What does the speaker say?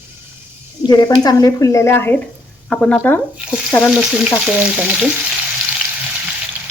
जिरे पण चांगले फुललेले आहेत. आपण आता खूप सारा लसूण टाकूया याच्यामध्ये.